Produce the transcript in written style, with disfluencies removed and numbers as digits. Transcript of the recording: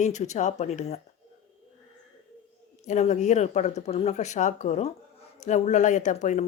Main சுவிட்சை of பண்ணிவிடுங்க. ஏன்னா அந்த ஈரம் படுறது போனோம்னாக்கா ஷாக் வரும். இல்லை உள்ளெல்லாம் ஏற்ற போய் நம்ம.